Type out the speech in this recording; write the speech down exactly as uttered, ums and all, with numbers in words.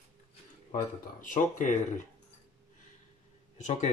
Laitetaan sokeri. Ja sokeri.